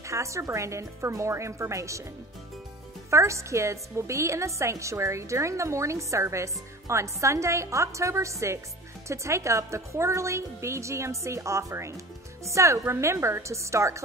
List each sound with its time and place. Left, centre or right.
0.0 s a woman's voice: right
3.1 s a woman's voice: right